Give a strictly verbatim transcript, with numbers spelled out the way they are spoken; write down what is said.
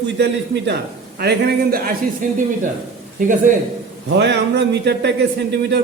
পঁয়তাল্লিশ মিটার, আর এখানে কিন্তু আশি সেন্টিমিটার, ঠিক আছে? হয় আমরা মিটারটাকে সেন্টিমিটার।